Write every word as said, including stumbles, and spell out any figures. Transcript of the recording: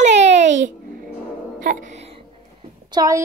Charlie. Charlie.